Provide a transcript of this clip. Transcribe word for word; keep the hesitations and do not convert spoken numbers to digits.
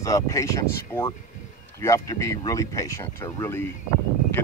A patient sport. You have to be really patient to really get.